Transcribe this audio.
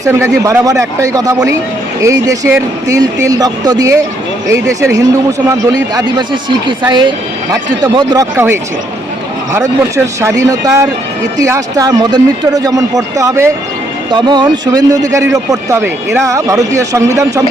হোসেন গাজী বারবার একটাই কথা বলি, এই দেশের তিল তিল রক্ত দিয়ে এই দেশের হিন্দু, মুসলমান, দলিত, আদিবাসী, শিখ, ইসাইয়ে ভ্রাতৃত্ববোধ রক্ষা হয়েছে। ভারতবর্ষের স্বাধীনতার ইতিহাসটা মদন মিত্রেরও যেমন পড়তে হবে, তেমন শুভেন্দু অধিকারীরও পড়তে হবে। এরা ভারতীয় সংবিধান।